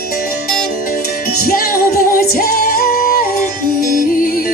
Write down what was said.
Cowboy, take me.